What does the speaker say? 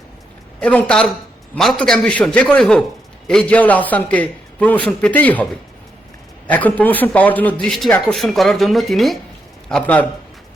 এবং তার মারাত্মক অ্যাম্বিশন, যে করে হোক এই জিয়াউল আহসানকে প্রমোশন পেতেই হবে। এখন প্রমোশন পাওয়ার জন্য, দৃষ্টি আকর্ষণ করার জন্য তিনি আপনার